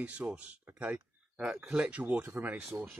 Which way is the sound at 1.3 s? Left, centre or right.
Centre.